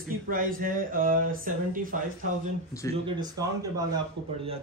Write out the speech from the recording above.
इसकी प्राइस है 75,000, जो कि डिस्काउंट के बाद आपको पड़ जाती।